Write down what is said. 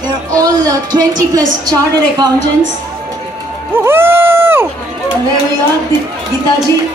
They're all 20 plus chartered accountants. Woohoo! And there we are, Gitaji.